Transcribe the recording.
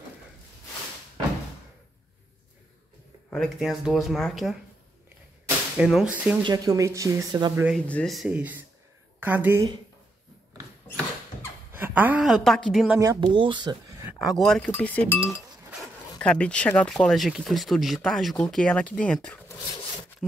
Olha que tem as duas máquinas. Eu não sei onde é que eu meti esse WR16. Cadê? Ah, eu tá aqui dentro da minha bolsa. Agora que eu percebi. Acabei de chegar do colégio aqui que eu estudo de tarde, eu coloquei ela aqui dentro.